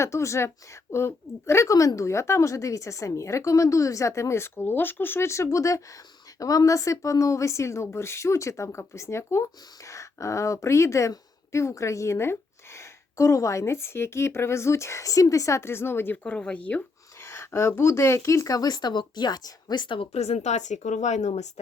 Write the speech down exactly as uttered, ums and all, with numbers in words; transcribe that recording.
То вже е, рекомендую, а там уже дивіться самі. Рекомендую взяти миску, ложку, швидше буде вам насипано весільного борщу чи там капусняку. Е, Приїде пів України коровайниць, які привезуть сімдесят різновидів короваїв. Е, Буде кілька виставок, п'ять виставок презентації коровайного мистецтва.